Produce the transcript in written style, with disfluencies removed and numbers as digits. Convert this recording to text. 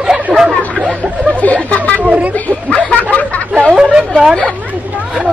Urip. Lah urip, Ban.